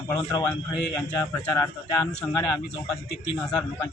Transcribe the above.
बळवंतराव वानखडे यांच्या प्रचारार्थ. त्या अनुषंगाने आम्ही जवळपास इथे 3000 लोकांची.